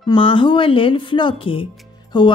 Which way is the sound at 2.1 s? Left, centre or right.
Centre.